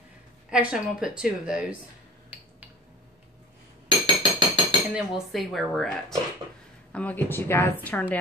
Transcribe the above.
Actually, I'm going to put two of those. And then we'll see where we're at. I'm going to get you guys turned down.